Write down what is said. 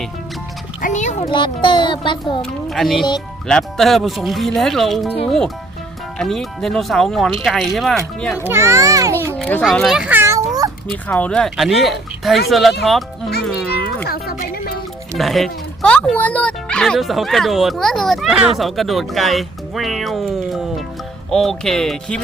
อันนี้ของแรปเตอร์ผสม อันนี้แรปเตอร์ผสมทีเล็กเหรอโอ้โหอันนี้ไดโนเสาร์หงอนไก่ใช่ป่ะเนี่ยโอ้โห ไดโนเสาร์อะไร เขา มีเขาด้วย อันนี้ไทรเซราทอปส์อื้อหือ เสาสไปเดอร์แมน ไหน โอ้หัวหลุด ไดโนเสาร์กระโดด หัวหลุด ไดโนเสาร์กระโดดไกลแววโอเคคลิป